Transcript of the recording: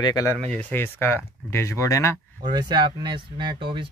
Grey colour में जैसे इसका डैशबोर्ड है ना। और वैसे आपने इसमें टॉप।